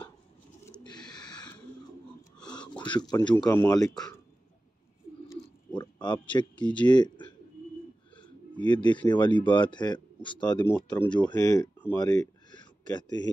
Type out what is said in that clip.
खुश्क पंजों का मालिक। और आप चेक कीजिए, ये देखने वाली बात है। उस्ताद मोहतरम जो हैं हमारे, कहते हैं।